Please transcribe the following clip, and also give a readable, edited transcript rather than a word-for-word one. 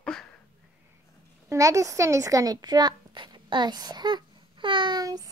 Madison is gonna drop us home.